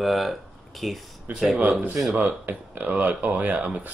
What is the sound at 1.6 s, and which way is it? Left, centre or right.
Speech, right.